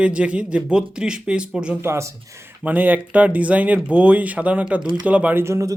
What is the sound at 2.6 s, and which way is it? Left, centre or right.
Speech, right.